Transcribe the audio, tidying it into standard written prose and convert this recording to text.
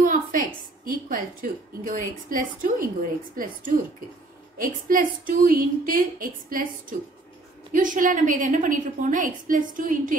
Of x equal to, இங்கே ஒரு x plus 2, இங்கே ஒரு x plus 2 இருக்கு. X plus 2 into x plus 2. யூஸ்வலாக நம்ம இதை என்ன பண்ணிட்டு இருப்போம்னா, x plus 2 into